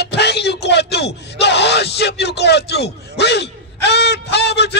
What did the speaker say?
The pain you going through, the hardship you going through. Read. And poverty.